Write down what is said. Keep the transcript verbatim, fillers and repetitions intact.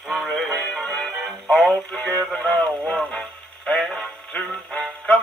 Parade. All together now, one and two. Come.